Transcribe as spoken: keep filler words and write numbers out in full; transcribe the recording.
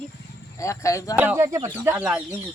એ ખાઈ તો. જે, જે ભત્રીજા. આ લાલજી.